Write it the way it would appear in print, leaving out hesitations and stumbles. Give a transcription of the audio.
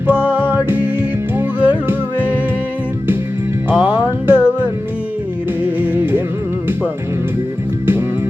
பாடி புகழுவேன். ஆண்டவர் நீரே என் பங்கு. உம்.